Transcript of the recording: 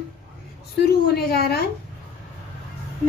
शुरू होने जा रहा है।